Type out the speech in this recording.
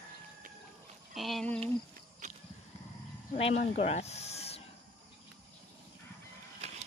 And lemongrass.